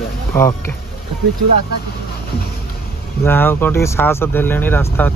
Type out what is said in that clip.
Okay, ଯାହା ହଉ, କ'ଣ ଟିକେ ସାହସ ଦେଲେଣି ରାସ୍ତା।